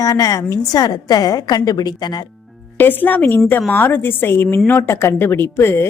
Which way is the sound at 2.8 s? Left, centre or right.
Left.